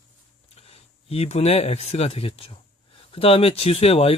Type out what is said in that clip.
2분의 x가 되겠죠. 그 다음에 지수의 y가